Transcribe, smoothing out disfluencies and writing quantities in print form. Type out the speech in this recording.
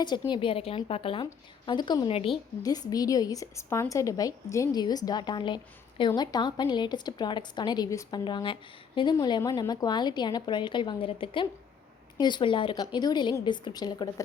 சட்னி எப்படி அரைக்கலாம்னு பார்க்கலாம். அதுக்கு முன்னாடி this video is sponsored by genreviews.online. இவங்க top and latest ப்ராடக்ட்ஸ்க்கான reviews பண்ணுறாங்க. இது மூலயமா நம்ம குவாலிட்டியான பொருட்கள் வாங்குறதுக்கு யூஸ்ஃபுல்லாக இருக்கும். இதோட லிங்க் டிஸ்கிரிப்ஷனில் கொடுத்துருக்கேன்.